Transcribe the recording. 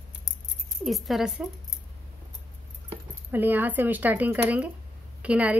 इस तरह से। पहले यहाँ से हम स्टार्टिंग करेंगे, किनारे।